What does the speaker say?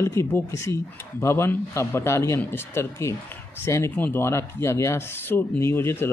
बल्कि वो किसी भवन का बटालियन स्तर के सैनिकों द्वारा किया गया सुनियोजित।